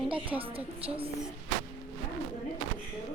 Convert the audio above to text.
Oyunda test edeceğiz.